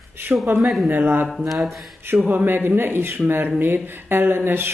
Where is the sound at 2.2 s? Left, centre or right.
Right.